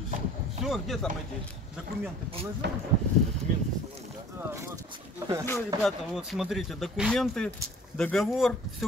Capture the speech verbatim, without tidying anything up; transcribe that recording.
Все, где там эти документы положил уже? Документы в салоне, да? Да, вот. Все, ребята, вот смотрите, документы, договор, все.